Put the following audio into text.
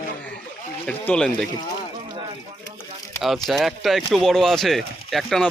একটু তোলেন দেখি। আচ্ছা, একটা একটু বড় আছে, একটা না।